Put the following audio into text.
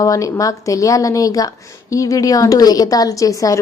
అని మాకు తెలియాలనేగా ఈ వీడియో అంటూ ఎగతాళి చేశారు.